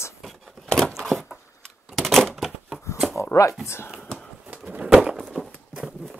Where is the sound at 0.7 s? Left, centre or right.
Centre.